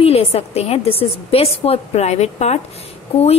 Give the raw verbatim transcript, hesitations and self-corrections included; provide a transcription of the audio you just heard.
भी ले सकते हैं। This is best for private part. कोई।